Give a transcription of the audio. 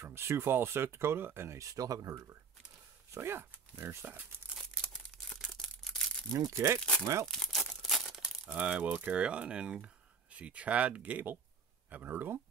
From Sioux Falls, South Dakota, and I still haven't heard of her. So yeah, there's that. Okay, well, I will carry on and see Chad Gable. Haven't heard of him.